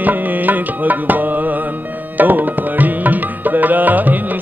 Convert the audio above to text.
भगवान, दो घड़ी जरा।